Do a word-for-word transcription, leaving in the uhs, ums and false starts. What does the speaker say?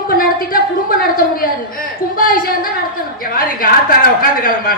நடத்திட்டா குடும்பம் நடத்த முடியாது. கும்பாபிஷேகம் தான் நடத்தணும். இங்க வாரு, இங்க ஆத்தாரா உட்காந்துக்காரமா.